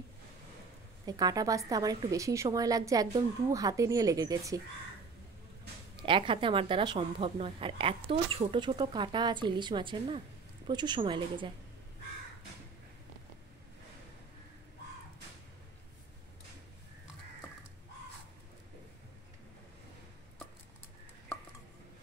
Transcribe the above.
তাই কাঁটা বাছতে আমার একটু বেশি সময় লাগছে, একদম দু হাতে নিয়ে লেগে গেছি, এক হাতে আমার দ্বারা সম্ভব নয়। আর এত ছোট ছোট কাঁটা আছে ইলিশ মাছের না, প্রচুর সময় লেগে যায়।